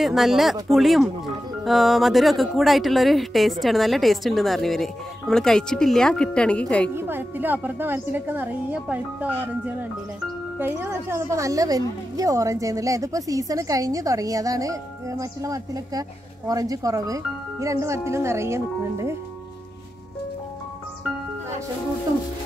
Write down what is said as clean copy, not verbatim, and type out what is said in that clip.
നല്ല പുളിയും മധുരമൊക്കെ കൂടായിട്ടുള്ളൊരു ടേസ്റ്റാണ്. നല്ല ടേസ്റ്റ് ഉണ്ടെന്ന് പറഞ്ഞു ഇവര്. നമ്മൾ കഴിച്ചിട്ടില്ല, കിട്ടുകയാണെങ്കിൽ കഴിക്കും. ഈ മരത്തിലും അപ്പുറത്തെ മരത്തിലൊക്കെ നിറയെ പഴുത്ത ഓറഞ്ചുകൾ കണ്ടില്ലേ? കഴിഞ്ഞ വർഷം വന്നപ്പോൾ നല്ല വലിയ ഓറഞ്ച് ആയിരുന്നില്ലേ? ഇതിപ്പോൾ സീസൺ കഴിഞ്ഞ് തുടങ്ങി, അതാണ് മറ്റുള്ള മരത്തിലൊക്കെ ഓറഞ്ച് കുറവ്. ഈ രണ്ട് മരത്തിലും നിറയെ നിൽക്കുന്നുണ്ട്. പാഷൻ ഫ്രൂട്ടും.